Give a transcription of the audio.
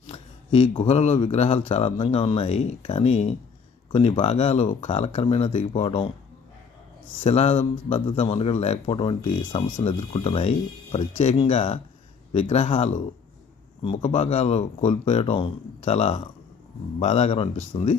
ఈ గుహలలో విగ్రహాలు చాలా అందంగా ఉన్నాయి. కానీ కొన్ని భాగాలు కాలక్రమేణా తెగిపోవడం, శిలాబద్ధత మనుగడ లేకపోవడం వంటి సమస్యలు ఎదుర్కొంటున్నాయి. ప్రత్యేకంగా విగ్రహాలు ముఖభాగాలు కోల్పోయడం చాలా బాధాకరం అనిపిస్తుంది.